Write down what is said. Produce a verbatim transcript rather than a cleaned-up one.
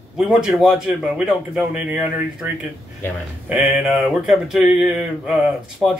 We want you to watch it, but we don't condone any underage drinking. Yeah, man. And uh, we're coming to you, uh, sponsored.